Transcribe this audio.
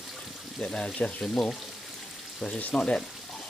that I just removed, because it's not that.